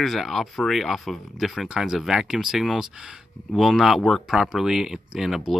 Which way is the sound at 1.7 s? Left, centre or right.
Centre.